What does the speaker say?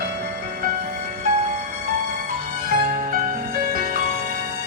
(no speech)